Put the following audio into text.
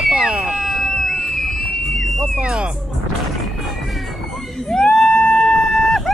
Hoppa! Hoppa!